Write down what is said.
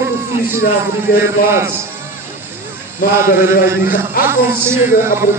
Finish daar voor die derde plaats. Maar daar hebben wij die geavanceerde apparatuur.